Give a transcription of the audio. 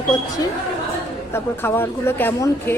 করছি, তারপর খাবারগুলো কেমন খেয়ে।